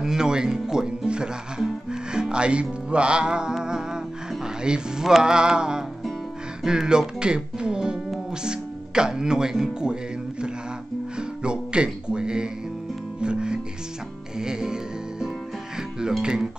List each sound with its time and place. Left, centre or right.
0.0 s speech: centre
11.1 s music: centre